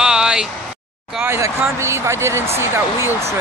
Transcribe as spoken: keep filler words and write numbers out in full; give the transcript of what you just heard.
Bye! Guys, I can't believe I didn't see that wheel trick.